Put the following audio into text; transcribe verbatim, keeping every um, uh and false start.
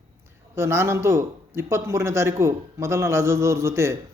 So ನಾನಂತೂ ಇಪ್ಪತ್ತ್ಮೂರನೇ ತಾರೀಕು ಮದನ್ಲಾಲ್ ಆಜಾದ್ ಅವ್ರ ಜೊತೆ.